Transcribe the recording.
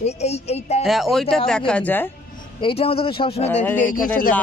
হ্যাঁ, ওইটা দেখা যায়। এইটার মধ্যে সবসময়। এখানে।